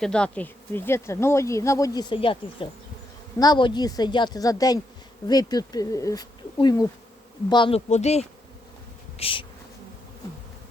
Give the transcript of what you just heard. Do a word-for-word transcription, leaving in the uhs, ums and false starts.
Кидати везде це. На воді, на воді сидять і все. На воді сидять, за день вип'ють е, уйму банок води. Кш.